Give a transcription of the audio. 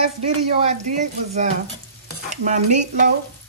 Last video I did was my meatloaf.